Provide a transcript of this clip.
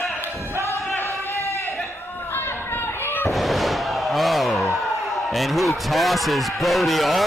Oh, and he tosses Bodie all